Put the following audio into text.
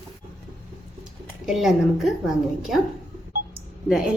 എല്ലാം നമുക്ക് വാങ്ങി വയ്ക്കാം.